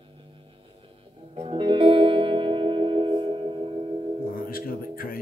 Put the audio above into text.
Right, let's go a bit crazy.